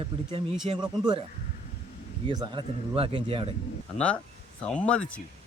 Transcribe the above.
പിടിച്ച മീശയും കൂടെ കൊണ്ടുവരാം. ഈ സാധനത്തിന് ഒഴിവാക്കുകയും ചെയ്യാം അവിടെ. അണ്ണാ സമ്മതിച്ച്.